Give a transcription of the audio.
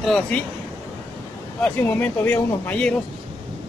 Así, hace un momento había unos malleros.